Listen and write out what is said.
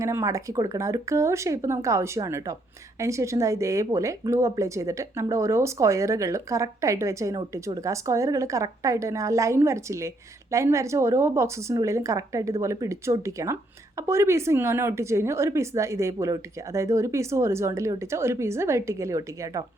ഇങ്ങനെ മടക്കി കൊടുക്കണം. ആ ഒരു കേർവ് ഷേപ്പ് നമുക്ക് ആവശ്യമാണ് കേട്ടോ. അതിനുശേഷം ദാ ഇതേപോലെ ഗ്ലൂ അപ്ലൈ ചെയ്തിട്ട് നമ്മുടെ ഓരോ സ്ക്വയറുകളിലും കറക്റ്റായിട്ട് വെച്ച് അതിനെ ഒട്ടിച്ചു കൊടുക്കുക. ആ സ്ക്വയറുകൾ കറക്റ്റായിട്ട് തന്നെ ആ ലൈൻ വരച്ചില്ലേ, ലൈൻ വരച്ച ഓരോ ബോക്സസിനുള്ളിലും കറക്റ്റായിട്ട് ഇതുപോലെ പിടിച്ചൊട്ടിക്കണം. അപ്പോൾ ഒരു പീസ് ഇങ്ങനെ ഒട്ടിച്ച് കഴിഞ്ഞാൽ ഒരു പീസ് ഇതേപോലെ ഒട്ടിക്കുക. അതായത് ഒരു പീസ് ഹൊറിസോണ്ടലി ഒട്ടിച്ചാൽ ഒരു പീസ് വെർട്ടിക്കലി ഒട്ടിക്കുക കേട്ടോ.